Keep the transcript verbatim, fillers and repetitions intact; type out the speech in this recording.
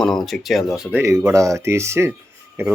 మనం చెక్ చేయాల్సి వస్తుంది. ఇవి కూడా తీసి ఇక్కడ.